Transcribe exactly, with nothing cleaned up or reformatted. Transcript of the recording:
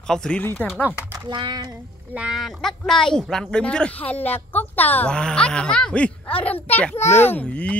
ខំសេរីរីតែម្ដង ឡានឡានដឹកដី អូឡានដីមួយទៀត ហេលីកុបទ័រ វ៉ា អត់ច្រឡំរន្ទះភ្លើង។